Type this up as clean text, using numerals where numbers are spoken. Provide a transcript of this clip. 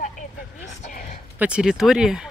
По территории.